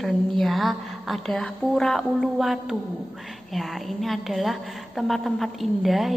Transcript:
Ya, adalah Pura Uluwatu. Ya, ini adalah tempat-tempat indah.